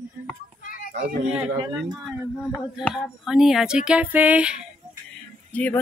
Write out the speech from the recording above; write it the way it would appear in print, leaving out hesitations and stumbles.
अनि यहाँ चाहिँ क्याफे। जे।